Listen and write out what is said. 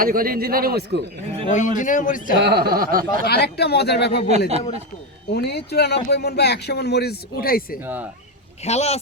খালি ইঞ্জিনিয়ার মুস্কু। ও ইঞ্জিনিয়ার মরিচ। আরেকটা মজার ব্যাপার বলে দিই, উনি 94 মন বা 100 মন মরিচ উঠাইছে। খেলা।